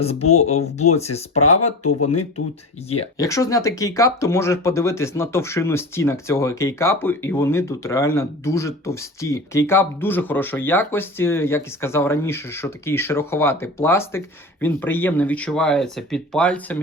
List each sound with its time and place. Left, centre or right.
0.0 s speech: centre
3.0 s speech: centre